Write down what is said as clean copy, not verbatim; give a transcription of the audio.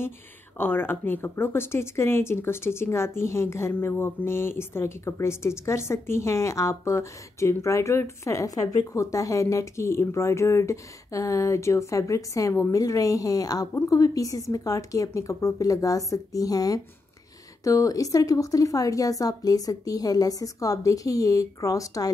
और अपने कपड़ों को स्टिच करें। जिनको स्टिचिंग आती हैं घर में वो अपने इस तरह के कपड़े स्टिच कर सकती हैं। आप जो एम्ब्रॉयडर्ड फैब्रिक होता है, नेट की एम्ब्रॉयडर्ड जो फैब्रिक्स हैं वो मिल रहे हैं, आप उनको भी पीसेस में काट के अपने कपड़ों पे लगा सकती हैं। तो इस तरह के मुख्तलिफ आइडियाज़ आप ले सकती है। लेसेस को आप देखें, ये क्रॉस स्टाइल।